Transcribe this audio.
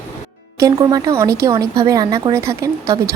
Chicken কোরমাটা অনেকে অনেকভাবে রান্না করে থাকেন, তবে।